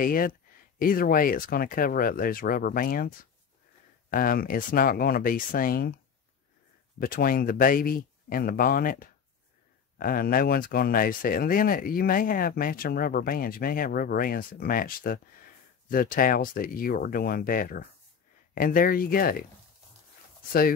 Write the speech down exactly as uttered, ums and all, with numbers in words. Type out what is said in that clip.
Head. Either way, it's gonna cover up those rubber bands. Um, it's not gonna be seen between the baby and the bonnet. Uh, no one's gonna notice it. And then it, you may have matching rubber bands. You may have rubber bands that match the, the towels that you are doing better. And there you go. So